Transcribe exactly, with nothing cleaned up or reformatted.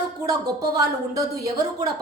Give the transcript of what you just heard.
కూడా గొప్ప వాళ్ళు ఉండొద్దు, ఎవరు కూడా.